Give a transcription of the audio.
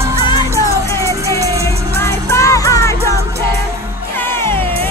I know it ain't right, but I don't care.